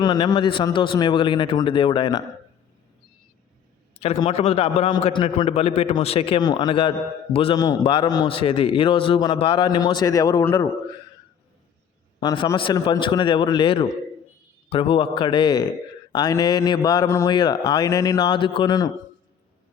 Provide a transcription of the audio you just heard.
నెమ్మది, సంతోషం ఇవ్వగలిగినటువంటి దేవుడు ఆయన. కనుక మొట్టమొదటి అబ్రహాము కట్టినటువంటి బలిపీఠము షెకెము అనగా భుజము, భారం మోసేది. ఈరోజు మన భారాన్ని మోసేది ఎవరు ఉండరు. మన సమస్యలను పంచుకునేది ఎవరు లేరు. ప్రభు ఒక్కడే. ఆయనే నీ భారమును మోయల, ఆయనే నిన్ను ఆదుకొనును.